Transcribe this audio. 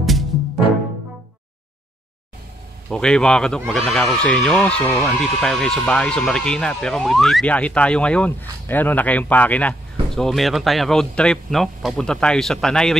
Okay mga kadok, magandang araw sa inyo. So andito tayo ngayon sa bahay sa Marikina, pero may biyahe tayo ngayon. Ayan o, naka-empake na. So meron tayong road trip, no? Papunta tayo sa Tanay.